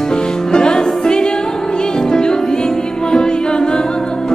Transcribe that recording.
Разделяет любимая нас.